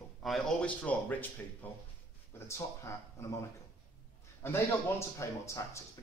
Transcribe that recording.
I always draw rich people with a top hat and a monocle. And they don't want to pay more taxes.